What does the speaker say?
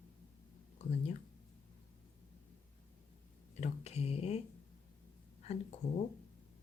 잠깐만요. 이렇게 한 코.